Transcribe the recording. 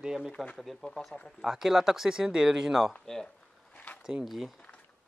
Dei a mecânica dele pra passar pra aqui. Aquele lá tá com o 600 dele, original. É. Entendi.